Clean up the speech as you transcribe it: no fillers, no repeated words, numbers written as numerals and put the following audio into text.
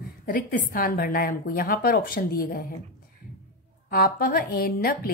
रिक्त स्थान भरना है हमको। यहाँ पर ऑप्शन दिए गए हैं। आपः एन न।